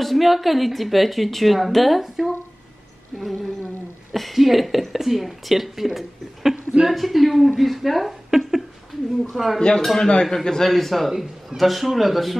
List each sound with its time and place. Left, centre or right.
0.0 s a woman's voice: centre
9.6 s a man's voice: left
10.7 s a woman's voice: centre